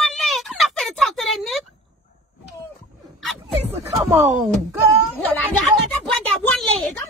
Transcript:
One leg. I'm not finna talk to that nigga. Lisa, come on, girl. Hell, I got that boy got one leg. I'm